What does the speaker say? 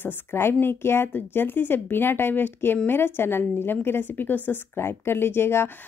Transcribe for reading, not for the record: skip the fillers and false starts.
Subscribe नहीं किया है तो जल्दी से बिना टाइम वेस्ट किए मेरा चैनल नीलम की रेसिपी को सब्सक्राइब कर लीजिएगा।